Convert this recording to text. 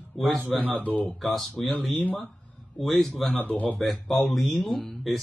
O ex-governador Cássio Cunha Lima, o ex-governador Roberto Paulino,